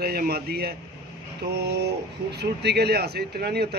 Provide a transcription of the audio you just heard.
है या मादी है। तो खूबसूरती के लिहाज से इतना नहीं होता।